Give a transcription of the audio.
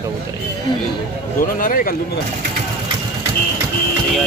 कबूतर है। दोनों नर है, एक अल्लू में। ठीक है।